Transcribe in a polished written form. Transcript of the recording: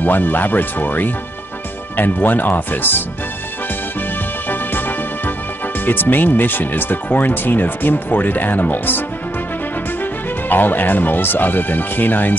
One laboratory, and one office. Its main mission is the quarantine of imported animals. All animals other than canines.